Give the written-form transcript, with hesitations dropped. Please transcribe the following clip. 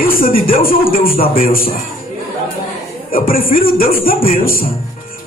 Bênção de Deus ou o Deus da bênção? Eu prefiro o Deus da bênção.